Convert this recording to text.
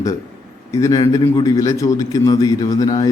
ഇതിന് രണ്ടിനും കൂടി വില ചോദിക്കുന്നത് 20,000.